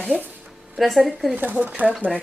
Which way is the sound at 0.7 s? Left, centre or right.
Centre.